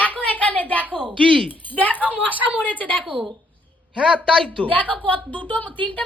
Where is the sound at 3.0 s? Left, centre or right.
Centre.